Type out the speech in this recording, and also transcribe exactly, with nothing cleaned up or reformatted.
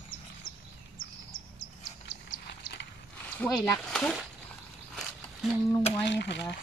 กล้วยลักซุก หนึ่งหน่วยค่ะว่า